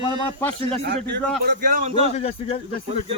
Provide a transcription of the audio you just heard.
मला 500 जास्ती भेटतील किंवा परत गेला म्हणतो. 200 जास्ती जास्ती भेटतील.